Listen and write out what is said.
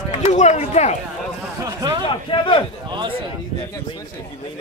You worried about? Kevin! Awesome.